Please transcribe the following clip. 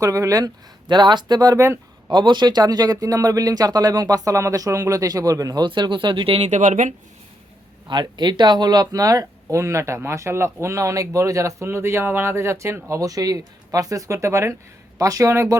করে ফেলেন। যারা আসতে পারবেন অবশ্যই চাঁদনি চকের 3 নম্বর বিল্ডিং, চারতলা এবং পাঁচতলা আমাদের শোরুমগুলোতে এসে পড়বেন। হোলসেল খুচরা দুইটাই নিতে পারবেন। আর এটা হলো আপনার ওড়নাটা, মাশাআল্লাহ ওড়না অনেক বড়। যারা সুন্নতি জামা বানাতে যাচ্ছেন অবশ্যই পারচেস করতে পারেন। পাশে অনেক বড়।